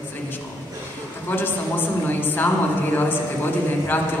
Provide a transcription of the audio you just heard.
Srednje škole. Također sam osobno i sama od 2020. godine pratila